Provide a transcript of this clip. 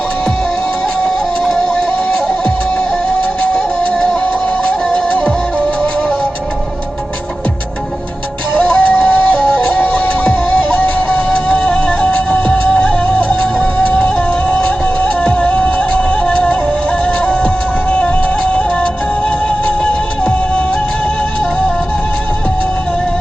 (no speech)